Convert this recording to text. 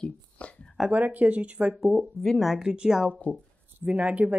Agora aqui a gente vai pôr vinagre de álcool. O vinagre vai